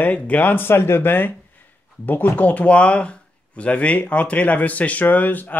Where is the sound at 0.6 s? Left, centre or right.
Left.